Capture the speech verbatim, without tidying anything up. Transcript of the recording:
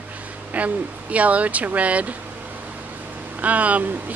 from yellow to red. Um,